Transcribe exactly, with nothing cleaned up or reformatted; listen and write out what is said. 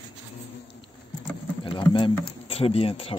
Elle a même très bien travaillé.